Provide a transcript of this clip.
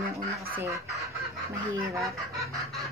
Nung una kasi mahirap.